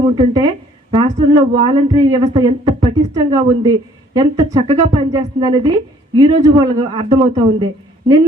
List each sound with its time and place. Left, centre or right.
0.0 s a woman's voice: centre